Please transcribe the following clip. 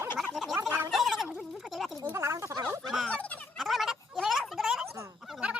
হ্যাঁ।